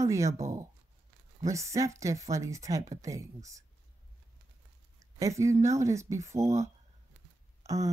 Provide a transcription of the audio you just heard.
Malleable, receptive for these type of things. If you notice before,